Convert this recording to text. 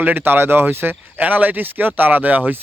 Already তাড়া দেওয়া হয়েছে, অ্যানালাইটিক্সকেও তাড়া দেওয়া হয়েছে।